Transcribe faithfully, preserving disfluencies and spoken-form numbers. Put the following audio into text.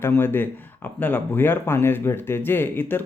घाटामध्ये आपल्याला भुयार पाहण्यास भेटते, जे इतर.